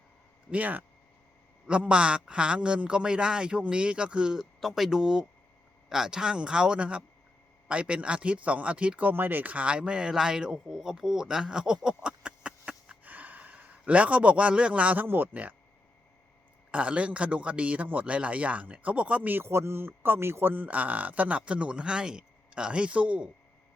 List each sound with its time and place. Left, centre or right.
0.5 s speech: right
1.6 s a man's voice: right
4.6 s a man's voice: centre; by 9.0 s right
9.0 s speech: right
13.1 s a sound: right
14.9 s speech: right
16.7 s a man's voice: right
19.5 s speech: right
20.7 s a man's voice: right